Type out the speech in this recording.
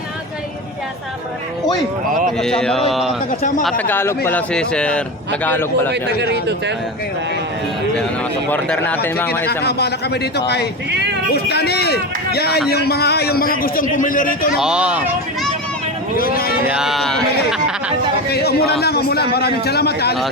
Uy, mga taga-Samar, uy, mga taga-Samar. Ah, Tagalog pala si sir. Tagalog pala siya. Taga rito, sir. Ayan. Ayan, mga supporter natin, mga Sige, nakakabala kami dito kay Boss Danny. Yan, yung mga gustong bumili rito. Oo. Yun, yan, yung mga gustong bumili. Okay, umulan lang, umulan. Maraming salamat. Alis.